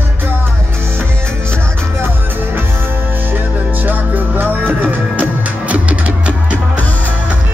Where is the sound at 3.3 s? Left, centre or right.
Right.